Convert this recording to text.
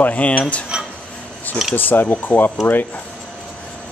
By hand, see if this side will cooperate.